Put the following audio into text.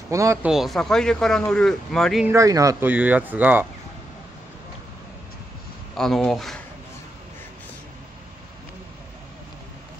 この後、坂出から乗るマリンライナーというやつが、